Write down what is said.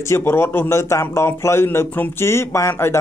ជាពលរដ្ឋរស់នៅតាមដងផ្លូវនៅភ្នំជីបានឲ្យដឹង។